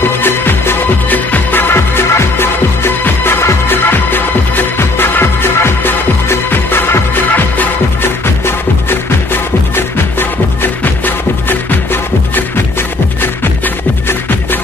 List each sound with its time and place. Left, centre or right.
0.2 s music: left
9.8 s music: left